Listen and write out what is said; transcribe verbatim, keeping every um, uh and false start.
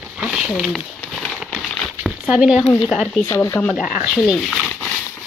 Actually. Sabi nila kung di ka artista, huwag kang mag-actually.